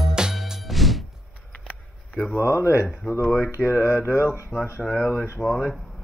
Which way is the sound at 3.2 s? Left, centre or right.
Centre.